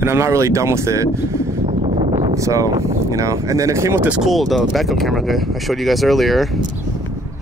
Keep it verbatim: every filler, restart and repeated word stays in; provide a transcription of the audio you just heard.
And I'm not really done with it. So, you know, and then it came with this cool, the backup camera I showed you guys earlier.